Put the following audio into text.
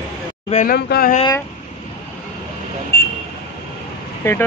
Venom का है।